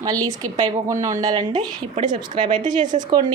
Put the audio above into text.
మళ్ళీ స్కిప్ అయిపోకుండా ఉండాలంటే ఇప్పుడే సబ్స్క్రైబ్ అయితే చేసేసుకోండి.